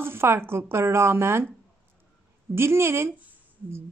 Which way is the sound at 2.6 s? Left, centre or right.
Right.